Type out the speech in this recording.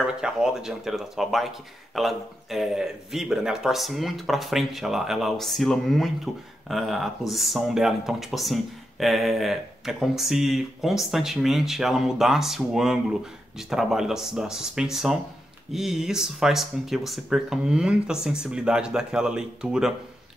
Que a roda dianteira da tua bike, ela vibra, né? Ela torce muito para frente, ela oscila muito a posição dela. Então, tipo assim, é como se constantemente ela mudasse o ângulo de trabalho da suspensão, e isso faz com que você perca muita sensibilidade daquela leitura.